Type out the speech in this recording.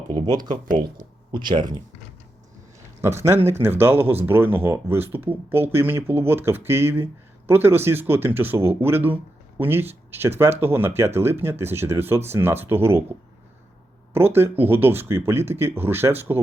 Полуботка полку у червні. Натхненник невдалого збройного виступу полку імені Полуботка в Києві проти російського тимчасового уряду у ніч з 4 на 5 липня 1917 року проти угодовської політики Грушевського.